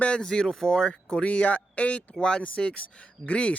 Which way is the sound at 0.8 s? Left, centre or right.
Centre.